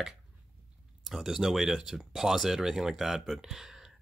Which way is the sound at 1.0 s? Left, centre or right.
Centre.